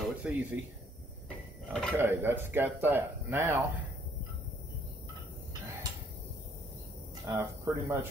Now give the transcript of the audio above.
So it's easy. Okay, that's got that. Now, I've pretty much